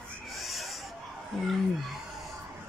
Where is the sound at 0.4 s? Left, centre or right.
Centre.